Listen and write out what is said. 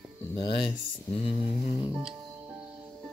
Nice. Mm-hmm.